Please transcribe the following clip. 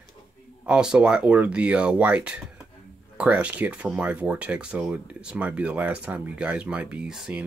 Also, I ordered the white crash kit for my Vortech, so this might be the last time you guys might be seeing